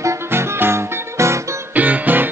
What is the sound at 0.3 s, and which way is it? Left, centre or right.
Music, right.